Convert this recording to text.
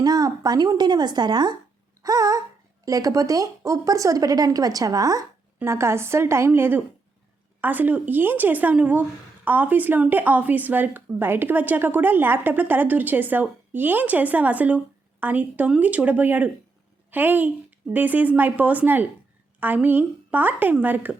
నా పని ఉంటేనే వస్తారా? హా, లేకపోతే ఉప్పర్ సోది పెట్టడానికి వచ్చావా? నాకు అస్సలు టైం లేదు. అసలు ఏం చేస్తావు నువ్వు? ఆఫీస్లో ఉంటే ఆఫీస్ వర్క్, బయటకు వచ్చాక కూడా ల్యాప్టాప్లో తల దూర్చేస్తావు. ఏం చేస్తావు అసలు అని తొంగి చూడబోయాడు. Hey, this is my personal, I mean part time work.